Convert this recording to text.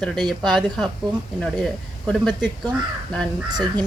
பாதுகாப்பும் என்னுடைய குடும்பத்திற்கும் நான் செய்கின்ற.